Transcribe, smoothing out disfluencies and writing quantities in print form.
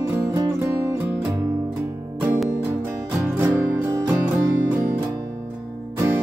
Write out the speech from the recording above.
(no speech)